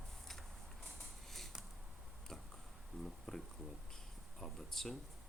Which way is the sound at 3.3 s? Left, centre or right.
Centre.